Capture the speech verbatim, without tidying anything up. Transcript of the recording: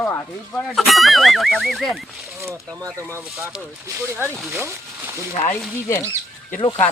વાઢવી જ પડે, ડોશી તો છે, ખબર છે ને? તમા તો મારું કાંટો ચીકોડી હારી ગઈ હો. થોડી સારી જ છે ને. કેટલું.